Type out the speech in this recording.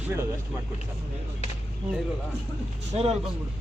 ಬೀಳೋದು ಅಷ್ಟು ಮಾಡ್ಕೊಡಿ ಸರ್. ಡೈರಲ್ಲಿ ಬಂದ್ಬಿಡು.